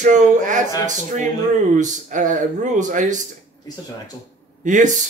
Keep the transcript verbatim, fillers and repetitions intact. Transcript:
Show at Extreme Axel Foley. Rules. Uh, Rules. I just... He's such an Axel. He is.